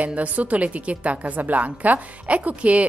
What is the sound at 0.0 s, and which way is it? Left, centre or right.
Speech, right.